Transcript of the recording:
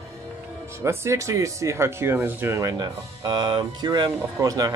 So let's see how Kyurem is doing right now. Kyurem, of course, now